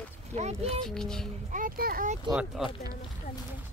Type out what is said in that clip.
At, at.